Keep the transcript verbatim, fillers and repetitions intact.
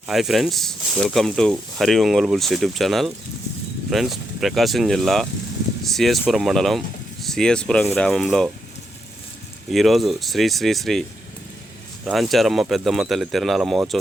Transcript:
Hi friends, welcome to Hari Ongole Bulls YouTube channel. Friends, Prakasam జిల్లా సిఎస్పురం మండలం సిఎస్పురం గ్రామంలో ఈరోజు శ్రీ శ్రీ శ్రీ రాంచారమ్మ పెద్దమ్మ తల్లి తిరునాళ్ళ మహోత్సవం.